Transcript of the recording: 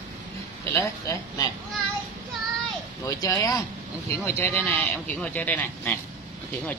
Đây, đây, nè. Ngồi chơi á, em khỉ ngồi chơi đây nè, em khỉ ngồi chơi đây nè, nè, em khỉ ngồi.